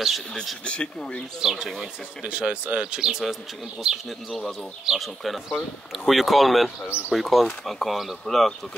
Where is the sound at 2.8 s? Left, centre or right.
Centre.